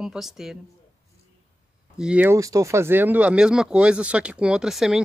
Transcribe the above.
Composteiro. E eu estou fazendo a mesma coisa, só que com outra semente.